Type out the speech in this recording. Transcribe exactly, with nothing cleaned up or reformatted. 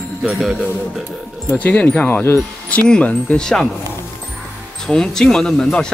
对对对对对对对。那今天你看哈，就是金门跟厦门啊，从金门的门到厦。